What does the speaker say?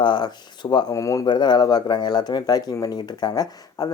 சுபா அவங்க 3 பேர் தான் வேலை பார்க்குறாங்க. எல்லாத்தையுமே பேக்கிங் பண்ணிக்கிட்டு இருக்காங்க. அந்த.